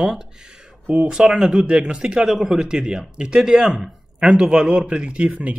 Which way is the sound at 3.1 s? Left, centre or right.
Centre.